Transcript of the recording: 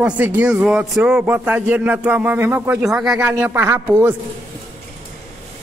Conseguir os votos. Se eu botar dinheiro na tua mão, a mesma coisa de jogar galinha pra raposa.